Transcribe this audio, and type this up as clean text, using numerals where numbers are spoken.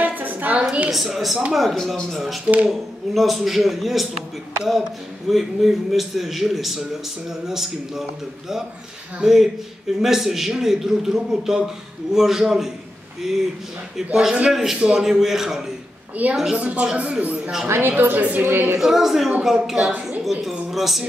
Они Самое главное, что у нас уже есть опыт, да, мы вместе жили с славянским народом, да, мы вместе жили и друг другу так уважали и пожалели, что они уехали. И они Даже мы пожалели, что Они тоже жалели. Разные уголки вот в России.